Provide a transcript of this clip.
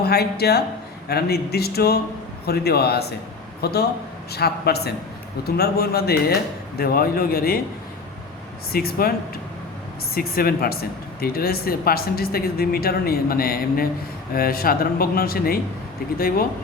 হাইটটা একটা নির্দিষ্ট করে দেওয়া আছে, কত? 7%। তো তোমরা বইয়ের মধ্যে দেওয়া হইল গিয়ে 6.67%। তো এটার পার্সেন্টেজ থেকে যদি মিটারও নিয়ে, মানে এমনি সাধারণ ভগ্নাংশে নেই, তো কী তাইব?